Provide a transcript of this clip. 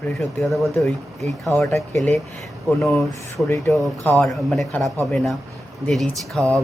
সত্যি কথা বলতে এই খাওয়াটা খেলে কোনো শরীরও খাওয়ার মানে খারাপ হবে না, যে রিচ খাওয়া।